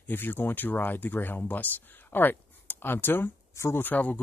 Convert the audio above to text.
if you're going to ride the Greyhound bus. All right, I'm Tim, Frugal Travel.